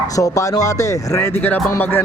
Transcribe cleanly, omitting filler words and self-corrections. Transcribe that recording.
So paano ate, ready ka na bang maghanap?